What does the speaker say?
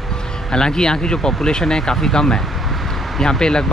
हालांकि यहाँ की जो पॉपुलेशन है काफ़ी कम है, यहाँ पे लगभग।